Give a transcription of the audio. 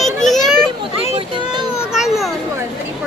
Regular? Ay, ito, ganon.